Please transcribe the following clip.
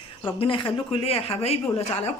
ربنا يخليكم ليا يا حبايبي، ولا تعليقكم.